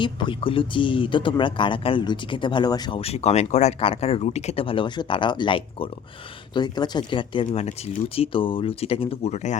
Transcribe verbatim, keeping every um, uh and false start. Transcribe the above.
ফুলকো লুচি। তো তোমরা কারা কারা লুচি খেতে ভালোবাসো অবশ্যই কমেন্ট করো, আর কারা কারা রুটি খেতে ভালোবাসো তারাও লাইক করো। তো দেখতে পাচ্ছ আজকে রাত্রে আমি বানাচ্ছি লুচি। তো লুচিটা কিন্তু পুরোটাই।